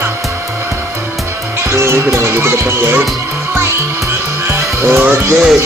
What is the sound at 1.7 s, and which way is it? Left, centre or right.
Music, right.